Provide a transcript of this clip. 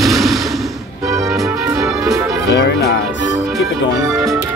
Very nice. Keep it going.